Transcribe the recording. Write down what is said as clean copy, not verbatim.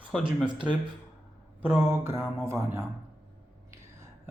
Wchodzimy w tryb programowania.